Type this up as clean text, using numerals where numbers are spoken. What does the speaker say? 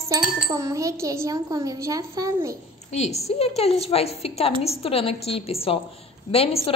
Certo como requeijão, como eu já falei. Isso, e aqui a gente vai ficar misturando aqui, pessoal. Bem.